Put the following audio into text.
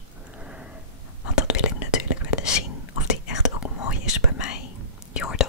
Want dat wil ik natuurlijk wel eens zien, of die echt ook mooi is bij mij. Je hoort